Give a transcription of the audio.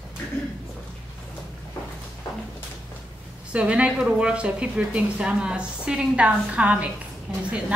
So when I go to workshop, people think I'm a sitting down comic. And I say,